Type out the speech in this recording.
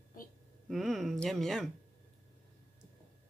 Oui. Miam miam.